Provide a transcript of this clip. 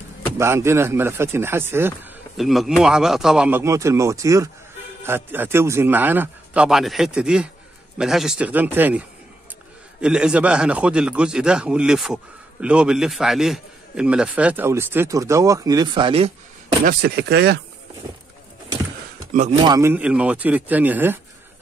بقى عندنا الملفات النحاس اهي. المجموعة بقى طبعا مجموعة المواتير هتوزن معانا. طبعا الحتة دي ملهاش استخدام تاني الا إذا بقى هناخد الجزء ده ونلفه، اللي هو بنلف عليه الملفات أو ال stator دوت نلف عليه. نفس الحكاية مجموعة من المواتير التانية اهي.